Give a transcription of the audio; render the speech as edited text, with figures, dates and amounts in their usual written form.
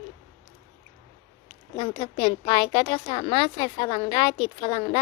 หลังจากเปลี่ยนไปก็จะสามารถใส่ฝาหลังได้ติดฝาหลังได้